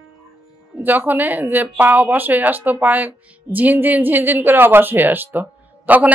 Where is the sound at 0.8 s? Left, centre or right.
Right.